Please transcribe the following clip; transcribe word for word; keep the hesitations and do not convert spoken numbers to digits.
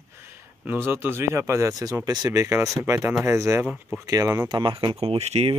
Nos outros vídeos, rapaziada, vocês vão perceber que ela sempre vai estar na reserva, porque ela não tá marcando combustível.